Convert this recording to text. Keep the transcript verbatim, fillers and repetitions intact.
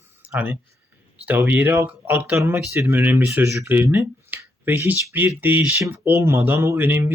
Hani kitabı bir yere aktarmak istedim önemli sözcüklerini ve hiçbir değişim olmadan o önemli.